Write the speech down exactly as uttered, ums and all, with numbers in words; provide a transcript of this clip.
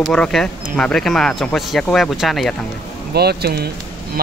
Boro khe mabre khe ma chongpo siya ko ya bucha na ya tang. Bo chung.